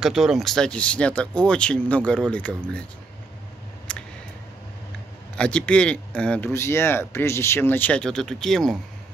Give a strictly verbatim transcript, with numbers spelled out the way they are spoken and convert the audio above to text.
Котором, кстати, снято очень много роликов, блядь. А теперь, друзья, прежде чем начать вот эту тему,